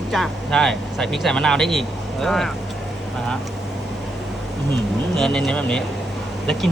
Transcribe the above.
จ้ะ ใช่ ใส่พริกใส่มะนาวได้อีก เออ นะฮะ อื้อหือเนื้อเน้นๆแบบนี้ แล้วกิน